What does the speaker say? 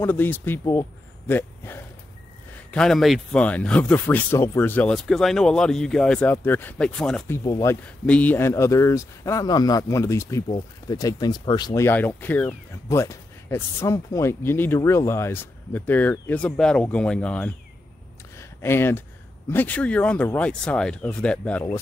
One of these people that kind of made fun of the free software zealots, because I know a lot of you guys out there make fun of people like me and others, and I'm not one of these people that take things personally. I don't care. But at some point, you need to realize that there is a battle going on, and make sure you're on the right side of that battle.